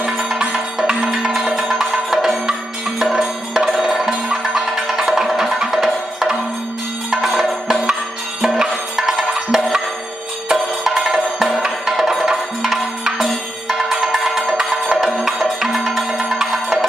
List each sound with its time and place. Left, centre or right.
0.5 s music: centre
3.7 s music: centre
7.1 s music: centre
8.5 s music: centre